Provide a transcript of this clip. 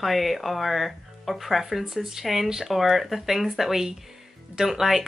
How our preferences change, or the things that we don't like.